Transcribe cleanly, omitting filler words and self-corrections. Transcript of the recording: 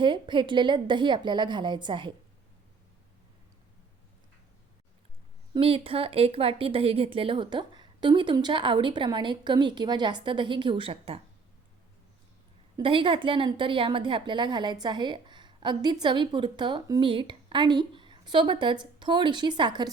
हे फेटलेलं दही आपल्याला घालायचं आहे. मी इथं 1 वाटी दही घेतलेलं होतं. तुम्ही तुमच्या आवडीप्रमाणे कमी किंवा जास्त दही घेऊ शकता. दही घातल्यानंतर यामध्ये आपल्याला घालायचं आहे अगदी चवीपुरतं मीठ आणि सोबतच थोडीशी साखर.